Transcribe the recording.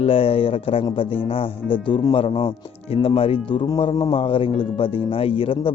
இறக்குறாங்க பார்த்தீங்கன்னா இந்த துர்மரணம். இந்த மாதிரி துர்மரணம் ஆகிறவங்களுக்கு பார்த்தீங்கன்னா இறந்த.